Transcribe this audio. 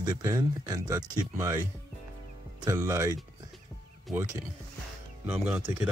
The pin, and that keep my tail light working. Now I'm gonna take it.